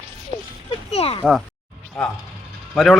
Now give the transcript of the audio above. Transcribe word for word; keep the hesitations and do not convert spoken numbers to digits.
ആ. ആ മരുമോൾ.